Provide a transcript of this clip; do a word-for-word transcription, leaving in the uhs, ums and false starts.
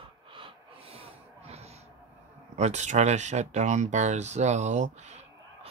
Let's try to shut down Barzal.